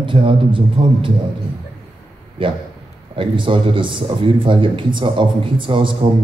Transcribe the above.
Theater, im St. Pauli Theater. Ja, eigentlich sollte das auf jeden Fall hier im Kiez, auf dem Kiez rauskommen.